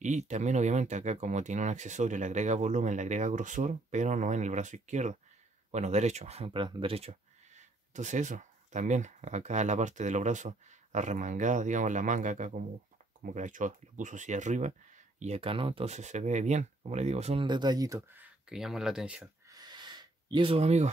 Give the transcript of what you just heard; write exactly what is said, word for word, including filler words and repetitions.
Y también obviamente acá como tiene un accesorio le agrega volumen, le agrega grosor, pero no en el brazo izquierdo. Bueno, derecho, perdón, derecho. Entonces eso, también acá la parte de los brazos arremangada, digamos la manga acá como, como que la echó, la puso hacia arriba y acá no, entonces se ve bien, como les digo, son detallitos que llaman la atención. Y eso, amigos.